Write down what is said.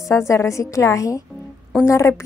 De reciclaje, una.